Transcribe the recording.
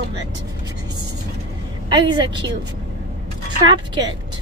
Helmet. Exeggcute. Trapit.